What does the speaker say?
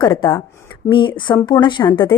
करता मी संपूर्ण शांततेत.